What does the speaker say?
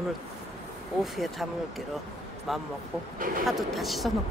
오늘 오후에 담글기로 맘 먹고 파도 다 씻어놓고.